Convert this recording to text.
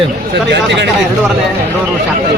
Sir, ಈಗ ಸರ್ಕಾರ 2.5 ವರ್ಷ ಆಗ್ತಾ ಇದೆ.